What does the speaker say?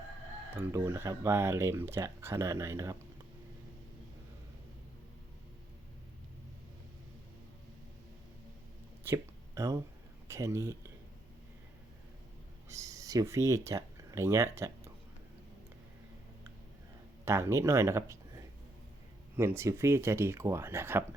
ต้องดูนะครับว่าเล่มจะขนาดไหนนะครับ ชิปเอาแค่นี้ ซิลฟี่จะระยะจะ ต่างนิดหน่อยนะครับ เหมือนซิลฟี่จะดีกว่านะครับ